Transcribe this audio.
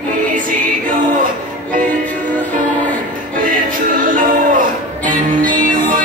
Easy go, little high, little low. Any